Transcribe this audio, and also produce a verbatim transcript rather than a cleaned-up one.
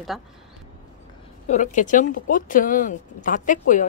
이렇게 전부 꽃은 다 뗐고요.